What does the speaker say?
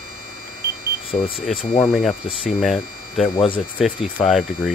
So it's warming up the cement that was at 55 degrees.